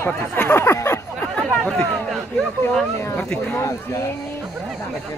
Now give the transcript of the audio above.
Partito. Partito. Partito.